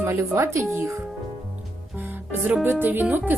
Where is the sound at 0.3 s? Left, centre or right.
Right.